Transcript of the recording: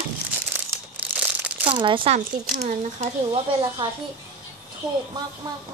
230เท่านั้นนะคะ ถือว่าเป็นราคาที่ ถูกมากมาก